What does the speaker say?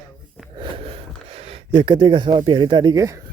31 અથવા 1 તારીખે.